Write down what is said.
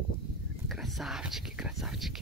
Красавчики, красавчики.